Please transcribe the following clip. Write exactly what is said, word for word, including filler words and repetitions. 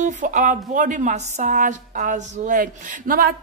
For our body massage as well. Number.